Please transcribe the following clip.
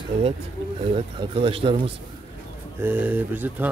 Evet, evet arkadaşlarımız bizi tam.